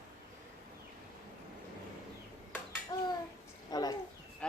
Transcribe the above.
อะไร